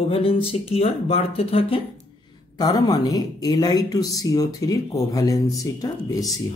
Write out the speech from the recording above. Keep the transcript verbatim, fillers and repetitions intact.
Covalency কি হয়? বাড়তে থাকে। তার মানে LI two CO থ্রির কোভ্যালেন্সিটা বেশি।